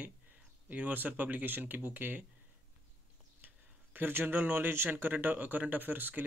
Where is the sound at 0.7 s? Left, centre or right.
Right.